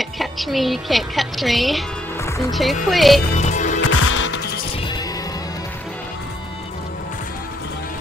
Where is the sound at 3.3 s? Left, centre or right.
Left.